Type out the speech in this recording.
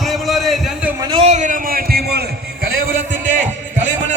പ്രിയമുള്ളവരെ, രണ്ട് മനോഹരമായ ടീമുകൾ. കലയപുരത്തിന്റെ കളിമന.